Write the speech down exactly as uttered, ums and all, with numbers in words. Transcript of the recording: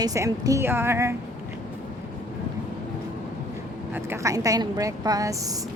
Sa M T R. At kakain tayo ng breakfast.